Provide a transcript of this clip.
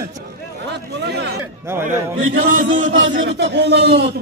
Давай, давай. Ikkalasi o'rtasiga bitta qo'ldan.